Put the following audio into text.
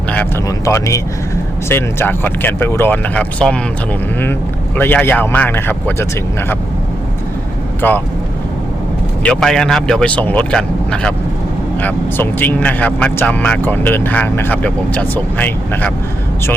นะครับ ถนนตอนนี้ เส้นจากขอนแก่นไปอุดรนะครับ ซ่อมถนนระยะยาวมากนะครับ กว่าจะถึงนะครับ ก็ เดี๋ยวไปกันครับ เดี๋ยวไปส่งรถกันนะครับ ครับ ส่งจริงนะครับ มัดจำมาก่อนเดินทางนะครับ เดี๋ยวผมจัดส่งให้นะครับช่วง